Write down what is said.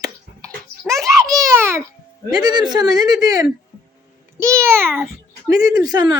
Bakalım. Ne dedim sana, ne dedim? Diyor. Ne dedim sana?